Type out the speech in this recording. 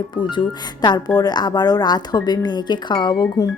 পুজো, তারপর আবারও রাত হবে, মেয়েকে খাওয়াবো, ঘুম।